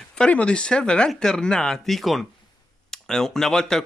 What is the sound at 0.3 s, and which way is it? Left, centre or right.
Speech, left.